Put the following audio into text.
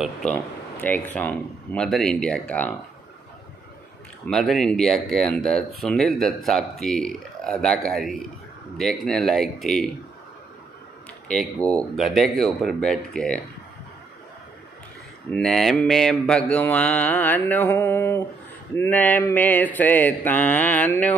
दोस्तों, एक song mother India का। मदर इंडिया के अंदर सुनील दत्त साहब की अदाकारी देखने लायक थी। एक वो गधे के ऊपर बैठ के, न मैं भगवान हूँ न मैं शैतान।